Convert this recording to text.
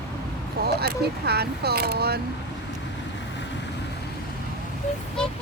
ขออธิษฐานก่อน